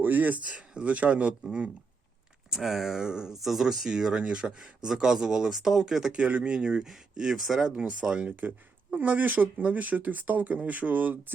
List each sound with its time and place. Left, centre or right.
0.0 s speech: right
0.7 s speech: right
2.5 s speech: centre
3.3 s speech: centre
6.1 s speech: right
7.3 s speech: centre
8.0 s speech: centre
9.0 s speech: right